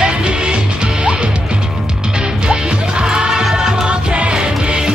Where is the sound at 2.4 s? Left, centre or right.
Right.